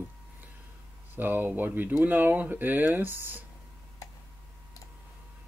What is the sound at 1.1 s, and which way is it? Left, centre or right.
Speech, right.